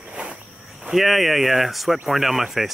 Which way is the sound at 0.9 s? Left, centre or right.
Centre.